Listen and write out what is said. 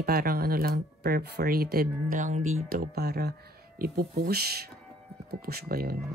Parang ano lang, perforated lang dito para ipupush. Ipupush ba yun?